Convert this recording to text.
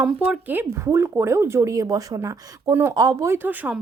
সম্পর্কে ভুল করেও জড়িয়ে বসো না। কোনো অবৈধ।